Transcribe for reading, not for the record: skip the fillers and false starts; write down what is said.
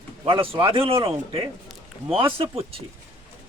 వాళ్ళ స్వాధీనంలో ఉంటే మోసపుచ్చి.